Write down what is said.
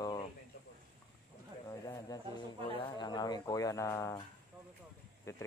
So, dyan si Kuya, ang aming kuya na.